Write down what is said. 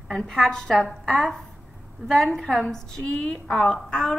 And patched up F. Then comes G, all out.